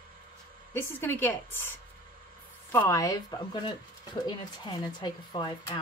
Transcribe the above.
This is going to get 5, but I'm going to put in a 10 and take a 5 out.